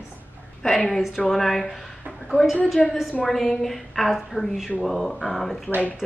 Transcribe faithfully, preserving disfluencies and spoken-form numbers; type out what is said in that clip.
But anyways, Joel and I are going to the gym this morning as per usual. Um, it's leg day.